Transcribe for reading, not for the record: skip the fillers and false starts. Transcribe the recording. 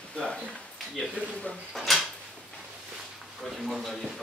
Так, є титулка. Потім можна її.